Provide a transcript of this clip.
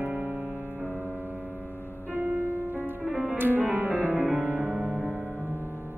(no speech)